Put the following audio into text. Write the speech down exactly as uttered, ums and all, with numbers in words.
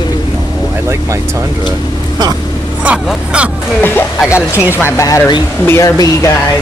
No, I like my Tundra. I gotta change my battery. B R B, guys.